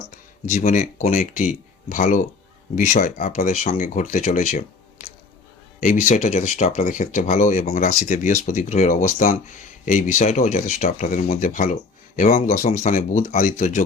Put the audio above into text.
জীবনে কোনো একটি ভালো বিষয় আপনাদের সঙ্গে ঘটতে চলেছে। এই বিষয়টা যথেষ্ট আপনাদের ক্ষেত্রে ভালো এবং রাশিতে বৃহস্পতি গ্রহের অবস্থান, এই বিষয়টাও যথেষ্ট আপনাদের মধ্যে ভালো। এবং দশম স্থানে বুধ আদিত্য যোগ।